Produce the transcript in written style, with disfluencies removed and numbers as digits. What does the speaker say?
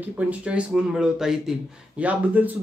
45 गुण मिळवता येतील याबद्दल सुद्धा.